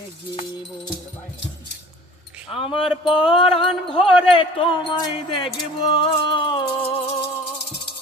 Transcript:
আমার পরাণ ভরে তোমায় দেখব।